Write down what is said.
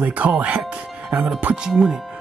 They call heck, and I'm gonna put you in it.